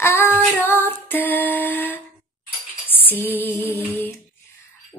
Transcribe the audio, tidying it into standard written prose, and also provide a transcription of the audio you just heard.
Out of the sea.